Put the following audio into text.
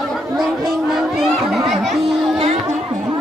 Luân thiên ban thiên tịnh tịnh chi.